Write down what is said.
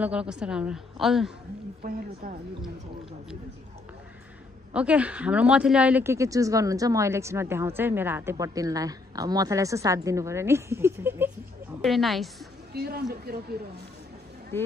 Colour कस्तो राम्रो। पहेँलो त अलि मान्छेले। ओके, हाम्रो मथीले अहिले के के चुज गर्नुहुन्छ म अहिले एकछिनमा देखाउँछु है। मेरो हातै पट्टिनलाई अब मथीलाई यसो साथ दिनु पऱ्यो नि। Very nice.